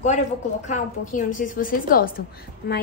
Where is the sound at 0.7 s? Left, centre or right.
Left.